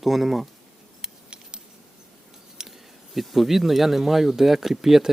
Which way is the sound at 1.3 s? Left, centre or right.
Right.